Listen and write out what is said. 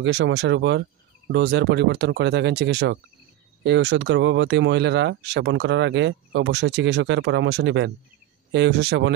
রোগীর সমস্যার উপর ডোজের পরিবর্তন করে থাকেন চিকিৎসক। এই ওষুধ গর্ভবতী মহিলারা সেবন করার আগে অবশ্যই চিকিৎসকের পরামর্শ নেবেন। এই ওষুধ সেবনে।